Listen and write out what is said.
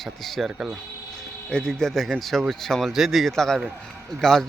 সাথে শেয়ার করলাম। এদিক দিয়ে দেখেন সবুজ শ্যামল, যেদিকে তাকাবেন গাছ।